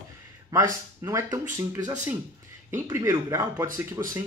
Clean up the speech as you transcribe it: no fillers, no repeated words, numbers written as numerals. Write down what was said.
Mas não é tão simples assim. Em primeiro grau, pode ser que você